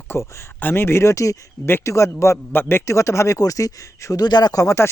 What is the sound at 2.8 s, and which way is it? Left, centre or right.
Speech, left.